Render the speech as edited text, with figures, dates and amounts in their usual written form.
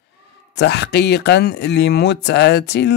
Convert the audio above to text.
تحقيقا لمتعة.